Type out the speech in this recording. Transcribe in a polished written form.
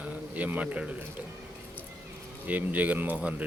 ఏం మాట్లాడారంటే, ఏం జగన్మోహన్ రెడ్డి.